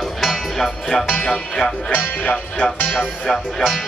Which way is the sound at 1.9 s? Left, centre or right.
Left.